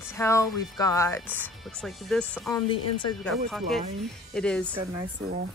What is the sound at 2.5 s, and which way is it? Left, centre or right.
Speech, centre.